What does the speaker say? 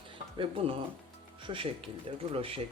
Ve bunu şu şekilde rulo şeklinde.